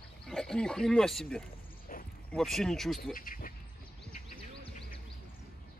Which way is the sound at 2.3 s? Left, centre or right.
Centre.